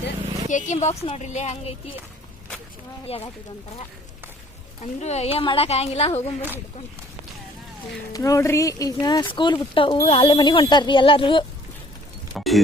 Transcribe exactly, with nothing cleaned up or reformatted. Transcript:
ಕೇಕಿನ box ನೋಡ್ರಿ ಇಲ್ಲಿ ಹಂಗೈತಿ. ಯಾಗತ್ತದ ಒಂಥರ ಅಂದ್ರು ಏನ್ ಮಾಡಕ್ ಆಗಂಗಿಲ್ಲ, ಹೋಗುಂಬ ಹಿಡ್ಕೊಂಡು. ನೋಡ್ರಿ, ಈಗ ಸ್ಕೂಲ್ ಬಿಟ್ಟವು, ಅಲ್ಲೇ ಮನೆಗೆ ಹೊಂಟಾರ್ರಿ ಎಲ್ಲಾರು.